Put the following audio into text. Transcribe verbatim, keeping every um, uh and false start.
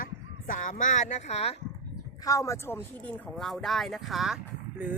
สามารถนะคะ เข้ามาชมที่ดินของเราได้นะคะ หรือ